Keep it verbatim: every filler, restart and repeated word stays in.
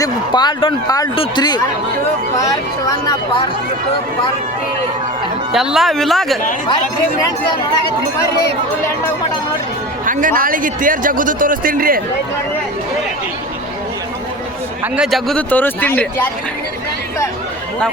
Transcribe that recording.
Part one, part two, three. Part one, part two, part three. ಎಲ್ಲ vlog. Friends, ನೋಡಾಕತ್ತೀರಿ, ಬರ್ರಿ, full end ಮಾಡ ನೋಡ್ರಿ. ಹಂಗ ನಾಳೆಗೆ ತೇರ್ ಜಗ್ಗುದು ತೋರಿಸ್ತೀನಿ ರೀ. ಹಂಗ ಜಗ್ಗುದು ತೋರಿಸ್ತೀನಿ ರೀ. ಜಾತ್ರೆ.